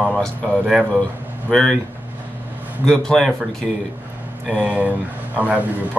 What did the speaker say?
They have a very good plan for the kid, and I'm happy to be a part.